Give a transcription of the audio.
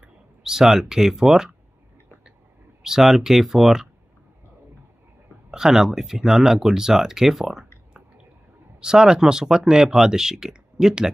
سالب K 4 سالب K 4، خلينا نضيف هنا أقول زائد K 4. صارت مصفوفتنا بهذا الشكل. قلت لك.